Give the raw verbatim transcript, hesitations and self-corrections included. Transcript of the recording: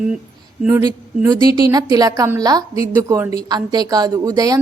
నుడి నుదిటిన తిలకంలా దిద్దుకోండి. అంతేకాదు, ఉదయం.